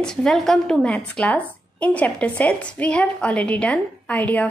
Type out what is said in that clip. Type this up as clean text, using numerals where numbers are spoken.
Welcome to maths class. In chapter sets, we have already done idea of